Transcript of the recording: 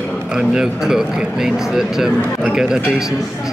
I'm no cook, it means that I get a decent